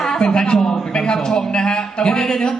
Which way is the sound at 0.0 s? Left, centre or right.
Left.